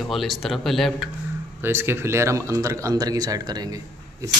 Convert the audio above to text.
Hall इस तरफ है लेफ्ट, तो इसके फ्लेयर हम अंदर की साइड करेंगे। इस।